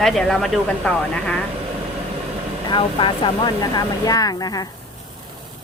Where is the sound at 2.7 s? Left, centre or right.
Centre.